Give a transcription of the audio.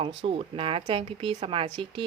2 สูตรนะ แจ้งพี่ๆสมาชิกที่